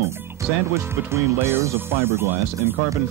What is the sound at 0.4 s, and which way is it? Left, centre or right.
Speech, right.